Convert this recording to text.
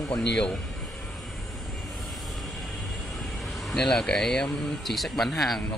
Còn nhiều, nên là cái chính sách bán hàng nó.